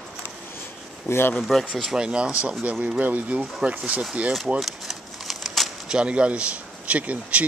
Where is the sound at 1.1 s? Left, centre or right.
Left.